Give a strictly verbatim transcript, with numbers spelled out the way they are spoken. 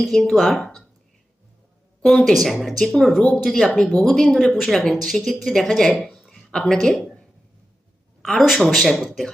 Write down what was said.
কিন্তু আর কমতে চায় না। যে কোনো রোগ যদি আপনি বহুদিন ধরে পুষে রাখেন, সেক্ষেত্রে দেখা যায় আপনাকে আরও সমস্যায় পড়তে হয়।